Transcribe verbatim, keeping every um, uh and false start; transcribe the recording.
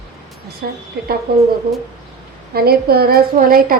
असं ते टाकून बघू. आणि रसमलाई टाक.